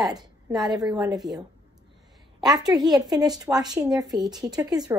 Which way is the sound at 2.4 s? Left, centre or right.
Centre.